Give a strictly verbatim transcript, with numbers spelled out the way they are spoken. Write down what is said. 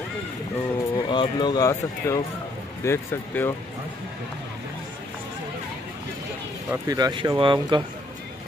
तो आप लोग आ सकते हो, देख सकते हो। काफ़ी रश है अवाम का।